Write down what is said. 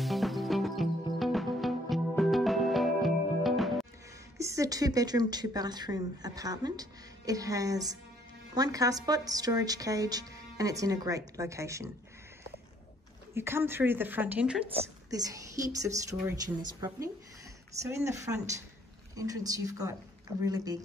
This is a two-bedroom, two-bathroom apartment. It has one car spot, storage cage, and it's in a great location. You come through the front entrance. There's heaps of storage in this property. So in the front entrance, you've got a really big